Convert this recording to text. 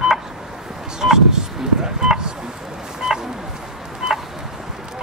It's just a speed.